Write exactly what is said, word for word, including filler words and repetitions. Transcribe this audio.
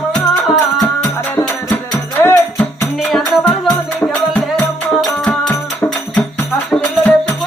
అరే రే రే రే రే రే. నీ అన్న బలగం నీకెవరు లేరమ్మా. ఫస్ట్ పిల్లలు.